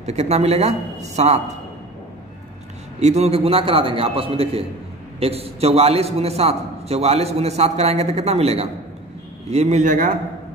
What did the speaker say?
तो कितना मिलेगा 7। ये दोनों के गुना करा देंगे आपस में। देखिए एक 44 गुने 7, 44 गुने 7 कराएंगे तो कितना मिलेगा, ये मिल जाएगा।